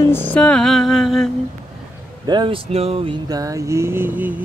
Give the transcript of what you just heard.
Inside, there is no in dying.